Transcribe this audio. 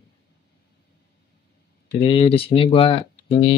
Jadi di sini gua ingin